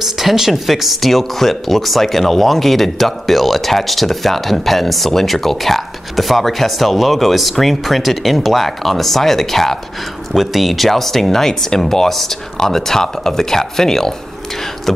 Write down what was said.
Tension-fixed steel clip looks like an elongated duckbill attached to the fountain pen's cylindrical cap. The Faber-Castell logo is screen printed in black on the side of the cap, with the Jousting Knights embossed on the top of the cap finial. The